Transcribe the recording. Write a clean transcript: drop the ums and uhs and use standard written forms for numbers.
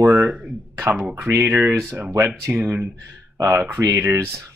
Comic book creators and webtoon creators.